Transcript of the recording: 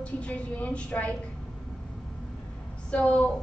Teachers Union strike. So